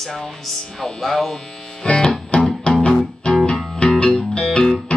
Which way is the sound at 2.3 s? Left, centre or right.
Left.